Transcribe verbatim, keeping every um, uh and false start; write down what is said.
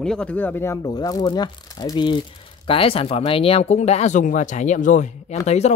Nước các thứ là bên em đổi bác luôn nhá. Đấy, vì cái sản phẩm này anh em cũng đã dùng và trải nghiệm rồi, em thấy rất.